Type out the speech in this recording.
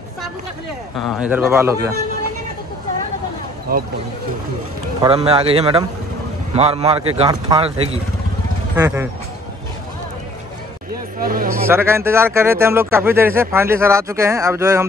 हाँ इधर बवाल हो गया। फॉर्म में आ गई है मैडम, मार मार के गांठ फाड़ देगी। सर का इंतजार कर रहे थे हम लोग काफी देर से, फाइनली सर आ चुके हैं। अब जो है हम।